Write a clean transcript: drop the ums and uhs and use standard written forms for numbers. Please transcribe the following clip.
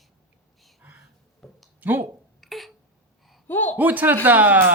오! 오! 오, 찾았다!